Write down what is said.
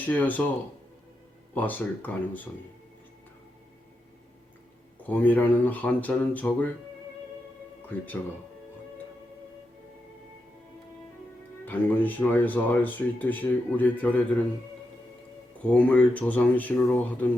시에서 왔을 가능성이 있다. 곰이라는 한자는 적을 글자가 없다. 단군 신화에서 알 수 있듯이 우리 겨레들은 곰을 조상신으로 하던.